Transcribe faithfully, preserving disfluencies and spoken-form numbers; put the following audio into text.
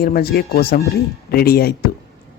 ನೀರು ಮಜ್ಜಿಗೆ ಕೋಸಂಬರಿ ರೆಡಿ ಆಯಿತು.